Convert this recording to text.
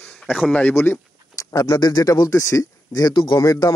এখন নাই বলি, আপনাদের যেটা বলতেছি, যেহেতু গমের দাম।